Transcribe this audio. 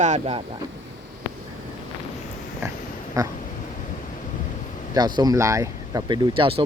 บาทบาทบาท อ่ะ เจ้าส้มลายเราไปดูเจ้าส้ม